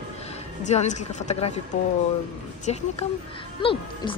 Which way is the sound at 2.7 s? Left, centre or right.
Left.